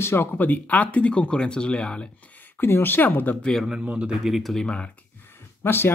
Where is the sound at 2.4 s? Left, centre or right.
Left.